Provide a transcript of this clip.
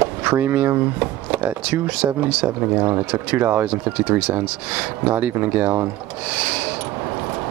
Premium at $2.77 a gallon. It took $2.53. Not even a gallon.